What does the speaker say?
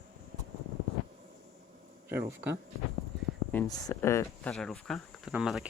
Żarówka. Więc ta żarówka, która ma takie